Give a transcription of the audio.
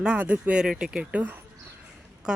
ಅದಕ್ಕೆ ಬೇರೆ ಟಿಕೆಟು.